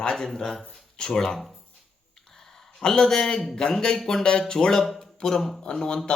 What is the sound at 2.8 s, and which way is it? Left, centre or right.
Speech, centre.